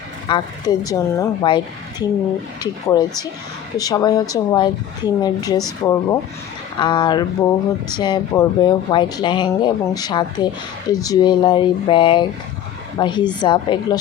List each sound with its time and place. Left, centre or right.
0.3 s speech: centre